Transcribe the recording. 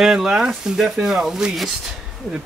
And last and definitely not least is a